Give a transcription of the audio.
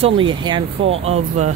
It's only a handful of